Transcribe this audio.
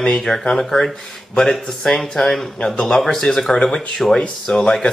Major Arcana card, but at the same time, the Lovers is a card of a choice. So like I